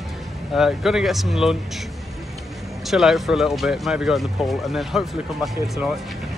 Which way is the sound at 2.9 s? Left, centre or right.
Centre.